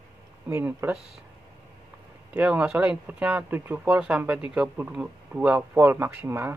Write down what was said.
min plus. Dia kalau nggak salah inputnya 7 volt sampai 32 volt maksimal.